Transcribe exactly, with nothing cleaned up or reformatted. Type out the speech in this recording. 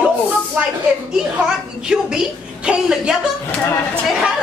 You look like if E Hart and Q B came together and had